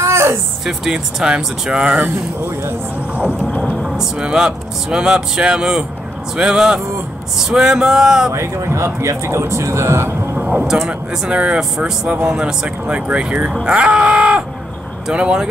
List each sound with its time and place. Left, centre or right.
0.0 s a sound: right
0.7 s speech: centre
3.8 s speech: centre
8.3 s speech: right
10.5 s speech: centre